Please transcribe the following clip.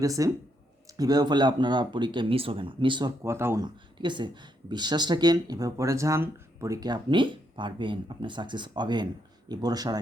আছে। এভাবে ফলে আপনারা পরীক্ষায় মিস হবে না, মিস হওয়ার কথাও না, ঠিক আছে? বিশ্বাস রাখেন, এভাবে পড়ে যান, পরীক্ষায় আপনি পারবেন, আপনি সাকসেস হবেন, এই ভরসা।